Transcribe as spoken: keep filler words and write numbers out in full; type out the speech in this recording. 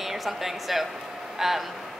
Or something. So um,